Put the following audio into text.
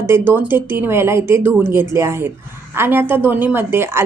2 ते 3 वेळेला इथे धुवून घेतले आहेत. आणि आता दोन्हीमध्ये.